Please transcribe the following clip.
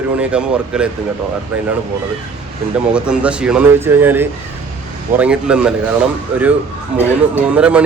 1 മണിയൊക്കെ ആകുമ്പോൾ വർക്കല എത്തും കേട്ടോ. ആ ട്രെയിനിലാണ് പോകുന്നത്. എന്റെ മുഖത്ത് എന്താ ക്ഷീണം എന്ന് ചോദിച്ചു കഴിഞ്ഞാൽ ഉറങ്ങിയിട്ടില്ലെന്നല്ലേ. കാരണം ഒരു 3-3.5 മണി.